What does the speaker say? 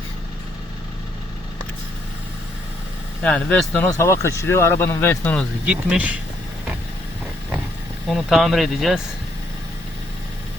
Yani Vestanoz hava kaçırıyor. Arabanın Vestanozu gitmiş. Onu tamir edeceğiz.